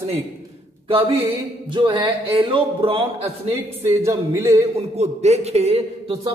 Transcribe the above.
Snake. कवि जो है yellow brown snake से जब मिले, उनको देखे तो सब।